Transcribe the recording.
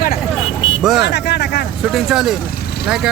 बर, शूटिंग चालू आहे. नाही का?